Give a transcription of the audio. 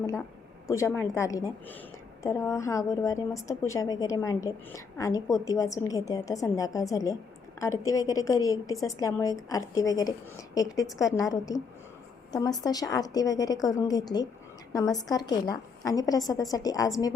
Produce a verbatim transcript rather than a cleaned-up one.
मला पूजा मांडता आली नाही. तर हा गुरुवारी मस्त पूजा वगैरे मांडले आणि पोथी वाचून घेते. आता संध्याकाळ झाली. आरती वगैरे घरी एकटीच असल्यामुळे आरती वगैरे एकटीच करणार होती. तर मस्त अशी आरती वगैरे करून घेतली, नमस्कार केला आणि प्रसादासाठी आज मी.